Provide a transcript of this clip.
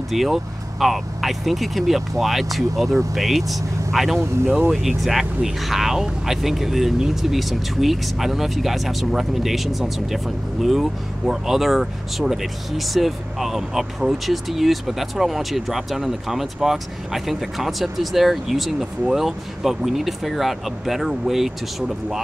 Deal. I think it can be applied to other baits. I don't know exactly how. I think there needs to be some tweaks. I don't know if you guys have some recommendations on some different glue or other sort of adhesive approaches to use, but that's what I want you to drop down in the comments box. I think the concept is there using the foil, but we need to figure out a better way to sort of lock